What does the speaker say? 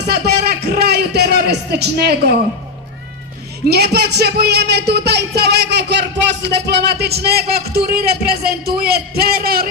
Ambasadora kraju terrorystycznego. Nie potrzebujemy tutaj całego korpusu dyplomatycznego, który reprezentuje terroryzm.